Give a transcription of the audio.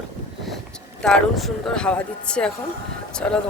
দারুণ সুন্দর হাওয়া দিচ্ছে এখন। চলো।